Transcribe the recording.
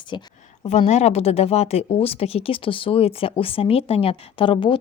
Венера буде давати успіх, який стосується усамітнення та роботи.